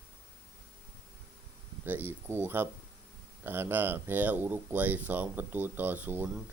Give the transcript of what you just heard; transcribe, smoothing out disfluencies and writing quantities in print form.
และอีกคู่ครับ กาน่าแพ้อุรุกวัย 2-0